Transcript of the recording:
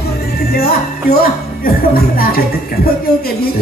Chưa, chưa, chưa, lại, chưa kịp gì.